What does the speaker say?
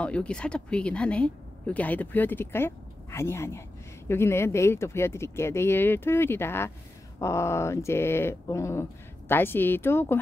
여기 살짝 보이긴 하네. 여기 아이들 보여드릴까요? 아니야. 여기는 내일 또 보여드릴게요. 내일 토요일이라 이제 날씨 조금.